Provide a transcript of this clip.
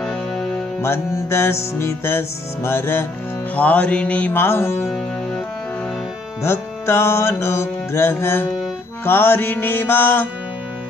Mandasmita Smara Harini Ma, Bhaktanugraha Karini Ma.